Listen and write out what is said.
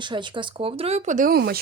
Мішечка з ковдрою, подивимось,